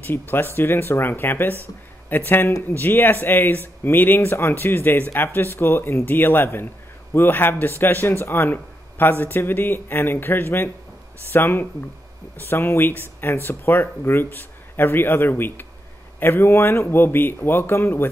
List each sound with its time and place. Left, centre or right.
0.3 s speech: left